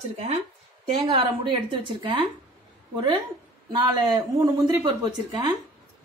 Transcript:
வச்சுருக்கேன். தேங்காய் அரை முடி எடுத்து வச்சுருக்கேன். ஒரு 4-3 முந்திரி பருப்பு வச்சுருக்கேன்.